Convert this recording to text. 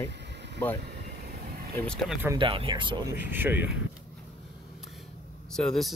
But it was coming from down here, so let me show you. So this